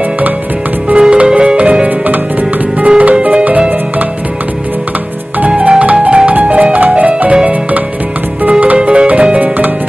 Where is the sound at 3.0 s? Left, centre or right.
Right.